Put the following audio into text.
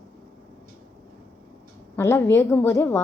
நல்லா வேகும்போதே.